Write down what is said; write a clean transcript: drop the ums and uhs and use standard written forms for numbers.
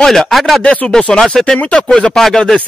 Olha, agradeço o Bolsonaro, você tem muita coisa para agradecer.